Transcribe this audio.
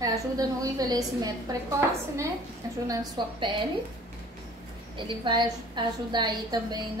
Ajuda no envelhecimento precoce, né? Ajuda na sua pele. Ele vai ajudar aí também.